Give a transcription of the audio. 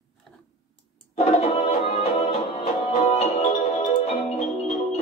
(no speech)